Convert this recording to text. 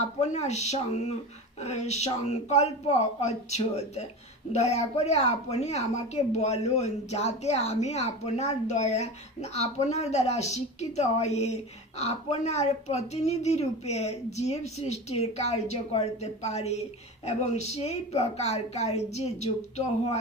আপনার সংকল্প অচ্যুত। দয়া করে আপনি আমাকে বলুন, যাতে আমি আপনার দ্বারা শিক্ষিত হয়ে আপনার প্রতিনিধিরূপে জীব সৃষ্টির কার্য করতে পারি এবং সেই প্রকার কার্যে যুক্ত হওয়া।